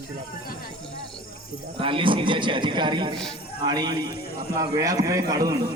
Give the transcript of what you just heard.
रालीस इंडियाचे अधिकारी आणि आपला वेळात वेळ काढून.